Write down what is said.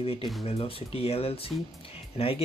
Elevated Velocity LLC, and I